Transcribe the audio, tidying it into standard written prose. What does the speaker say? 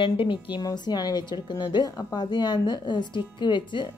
രണ്ട് മിക്കി മൗസിനാണ് വെച്ചെടുക്കുന്നത്. അപ്പോൾ അത് ഞാൻ സ്റ്റിക്ക് വെച്ച്